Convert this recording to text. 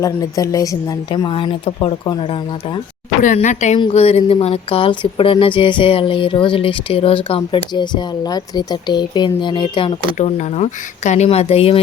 నిద్ర లేచిందంటే మా ఆయనతో పడుకున్నాడు అనమాట. ఇప్పుడన్నా టైం కుదిరింది మనకు, కాల్స్ ఇప్పుడన్నా చేసేయాలి. ఈ రోజు లిస్ట్ ఈ రోజు కంప్లీట్ చేసేయాల, 3:30 అయిపోయింది అని అయితే అనుకుంటూ ఉన్నాను. కానీ మా దయ్యం.